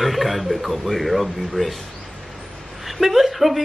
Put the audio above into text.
Which kind of makeup? Where you rub your breast? Maybe it's rubbing.